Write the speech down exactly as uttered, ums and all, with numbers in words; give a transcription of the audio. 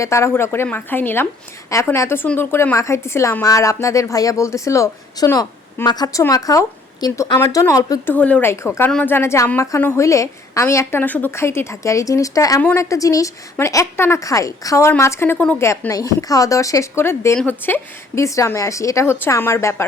তাড়াহুড়া করে মাখাই নিলাম। এখন এত সুন্দর করে মাখাইতেছিলাম, আর আপনাদের ভাইয়া বলতেছিল, শোনো মাখাচ্ছ মাখাও, কিন্তু আমার জন্য অল্প একটু হলেও রাইখো, কারণ ও জানে যে আম মাখানো হইলে আমি একটানা শুধু খাইতেই থাকি। আর এই জিনিসটা এমন একটা জিনিস, মানে একটানা খাই, খাওয়ার মাঝখানে কোনো গ্যাপ নাই, খাওয়া দাওয়া শেষ করে দেন হচ্ছে বিশ্রামে আসি, এটা হচ্ছে আমার ব্যাপার।